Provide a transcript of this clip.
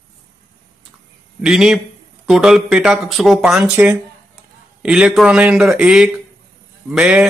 ડીની total પેટા કક્ષકો 5 છે. Electron આની અંદર 1, 2.